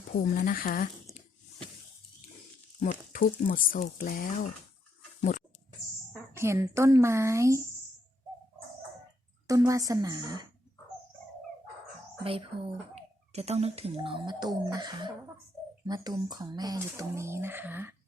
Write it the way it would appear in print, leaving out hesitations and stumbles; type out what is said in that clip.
ภูมิแล้วนะคะ หมดทุกข์หมดโศกแล้ว หมด เห็นต้นไม้ ต้นวาสนา ใบโพจะต้องนึกถึงน้องมะตูมนะคะ มะตูมของแม่อยู่ตรงนี้นะคะ